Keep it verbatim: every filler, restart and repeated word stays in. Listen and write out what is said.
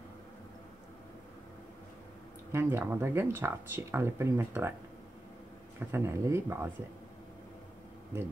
E andiamo ad agganciarci alle prime tre catenelle di base del